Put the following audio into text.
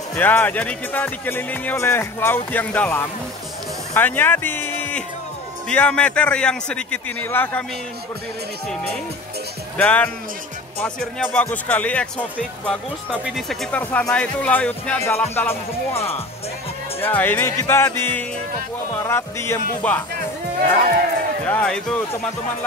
Ya, jadi kita dikelilingi oleh laut yang dalam. Hanya di diameter yang sedikit inilah kami berdiri di sini. Dan pasirnya bagus sekali, eksotik, bagus. Tapi di sekitar sana itu lautnya dalam-dalam semua. Ya, ini kita di Papua Barat, di Yenbuba. Ya, itu teman-teman.